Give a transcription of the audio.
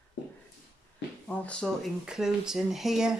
Also includes in here.